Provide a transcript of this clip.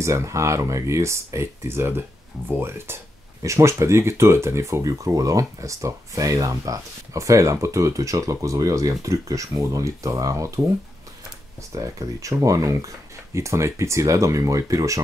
13,1 volt. És most pedig tölteni fogjuk róla ezt a fejlámpát. A fejlámpa töltő csatlakozója az ilyen trükkös módon itt található. Ezt el kell így csavarnunk. Itt van egy pici LED, ami majd pirosan